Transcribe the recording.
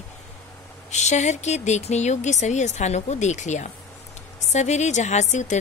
शहर के देखने योग्य सभी स्थानों को देख लिया। सवेरे जहाज से उतर।